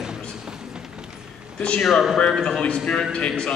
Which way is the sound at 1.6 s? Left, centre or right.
Left.